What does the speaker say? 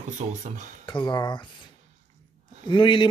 Соусом. Класс. Ну или.